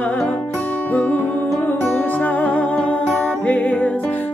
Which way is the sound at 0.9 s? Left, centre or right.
Left.